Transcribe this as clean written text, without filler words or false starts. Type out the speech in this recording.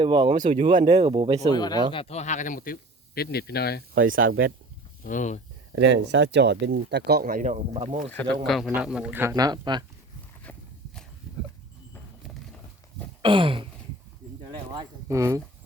บอกว่ามาสู่อยู่เฮือนเด้อ ก็บ่ไปสู่เนาะ โอ้ย ว่าโทรหากันยังบ่ติด ปิดเน็ตพี่น้องเอ้ย ข่อยสากแบต โอ้ย อันนี้สาวจอดเป็นตากล้องให้พี่น้อง บ่าวโม ตากล้องเพิ่นเนาะ มัดขาเนาะ ไป